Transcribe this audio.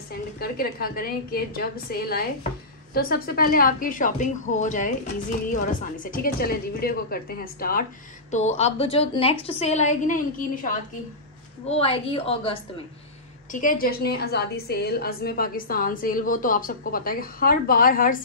Send करके रखा करें कि जब सेल आए तो सबसे पहले आपकी शॉपिंग हो जाए इजीली और आसानी से, ठीक है। चलें जी, वीडियो को करते हैं स्टार्ट। तो अब जो नेक्स्ट सेल आएगी ना इनकी निशात की, वो आएगी अगस्त में, ठीक है। जश्न आज़ादी सेल, अज़्म पाकिस्तान सेल, वो तो आप सबको पता है कि हर बार हर।